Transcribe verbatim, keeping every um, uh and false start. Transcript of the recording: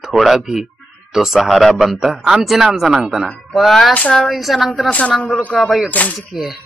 थोड़ा भी तो सहारा बनता। Am chinam sanang tana? Pasal in sanang tana sanang dulu ka bayu tan chikie.